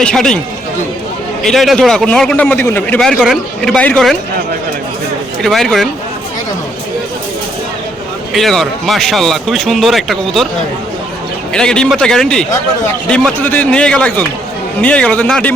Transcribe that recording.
শার্টিং, এটা এটা জোড়া, নর কোনটা মাদি কোনটা? এটা বাইর করেন, এটা বাইর করেন, এটা বাইর করেন। এটা নর, মাশাআল্লাহ, খুবই সুন্দর একটা কবুতর। এটা কি ডিম বাচ্চা গ্যারেন্টি? ডিম বাচ্চা যদি নিয়ে গেল একজন, নিয়ে গেল যে না ডিম।